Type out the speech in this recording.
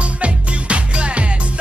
Make you glad.